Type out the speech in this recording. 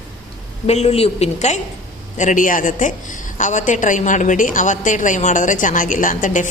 ಬೆಳ್ಳುಳ್ಳಿ ಉಪ್ಪಿನಕಾಯಿ ರೆಡಿ ಆಗುತ್ತೆ. ಅವತ್ತೇ ಟ್ರೈ ಮಾಡಬೇಡಿ, ಅವತ್ತೇ ಟ್ರೈ ಮಾಡಿದ್ರೆ ಚೆನ್ನಾಗಿಲ್ಲ ಅಂತ.